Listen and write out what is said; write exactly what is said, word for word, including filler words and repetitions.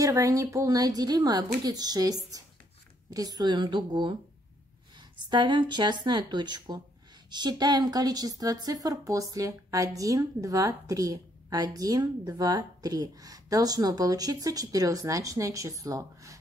Первое неполное делимое будет шесть. Рисуем дугу. Ставим в частную точку. Считаем количество цифр после один, два, три. один, два, три. Должно получиться четырехзначное число.